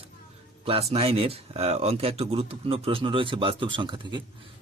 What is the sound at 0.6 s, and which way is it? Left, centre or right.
Speech, right.